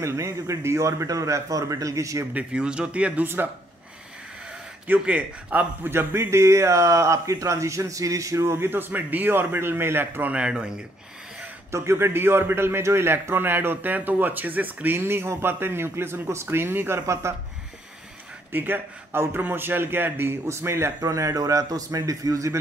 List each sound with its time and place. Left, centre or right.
0.0 s a man's voice: right
2.3 s speech: centre
4.8 s a man's voice: right
8.5 s a man's voice: right
10.3 s speech: centre
11.7 s a man's voice: right
15.0 s a man's voice: right
18.5 s a man's voice: right
21.0 s a man's voice: right